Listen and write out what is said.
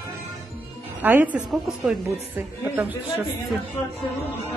А эти сколько стоят бутсы? Потому что сейчас.